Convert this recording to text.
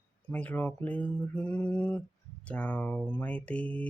ไม่หรอกหรือ เจ้าไม่ตี